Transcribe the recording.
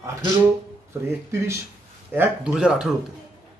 31/1/2018-তে।